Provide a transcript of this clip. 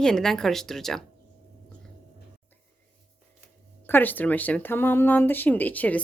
Yeniden karıştıracağım. Karıştırma işlemi tamamlandı. Şimdi içerisine